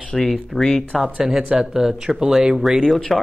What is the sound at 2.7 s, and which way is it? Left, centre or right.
Speech, centre.